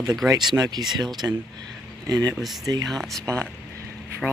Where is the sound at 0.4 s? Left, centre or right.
Right.